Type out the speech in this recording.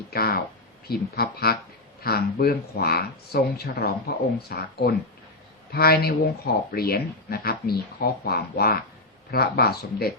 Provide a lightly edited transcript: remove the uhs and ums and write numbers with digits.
9 พิมพ์พระพักตร์ทางเบื้องขวาทรงฉลองพระองค์สากล ภายในวงขอบเหรียญนะครับ มีข้อความว่าพระบาทสมเด็จ